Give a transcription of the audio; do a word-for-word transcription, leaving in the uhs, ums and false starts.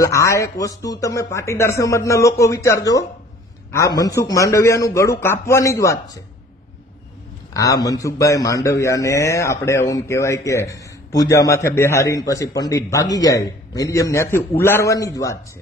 આ એક વસ્તુ તમે પાટીદાર સમાજના લોકો વિચારજો, આ મનસુખ માંડવિયાનું ગળું કાપવાની જ વાત છે. આ મનસુખભાઈ માંડવિયાને આપણે એમ કહેવાય કે પૂજા માથે બેહારીને પછી પંડિત ભાગી જાય, એની જેમ ત્યાંથી ઉલારવાની જ વાત છે.